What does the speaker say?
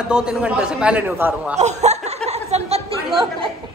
2-3 घंटे से पहले नहीं उतारूंगा। संपत्ति को।